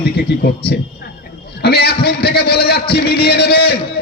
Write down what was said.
দিকে কি করছে। আমি এখন থেকে বলে যাচ্ছি, মিলিয়ে নেবেন।